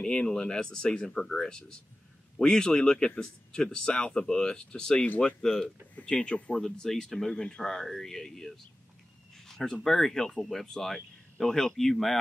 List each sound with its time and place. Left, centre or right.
0.0 s speech: centre
6.6 s speech: centre
9.5 s a sound: centre
9.8 s speech: centre